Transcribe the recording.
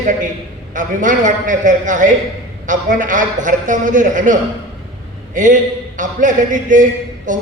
साठी अभिमान वाटण्यासारखं आहे. आपण आज भारतामध्ये राहणं हे आपल्यासाठी जे.